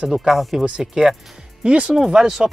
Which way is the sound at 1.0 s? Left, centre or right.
Right.